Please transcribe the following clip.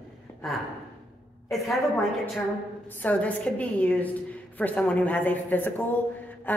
It's kind of a blanket term, so this could be used for someone who has a physical